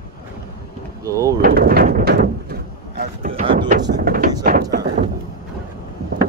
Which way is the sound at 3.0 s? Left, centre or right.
Right.